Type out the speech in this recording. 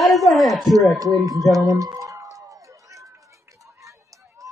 That is a hat trick, ladies and gentlemen.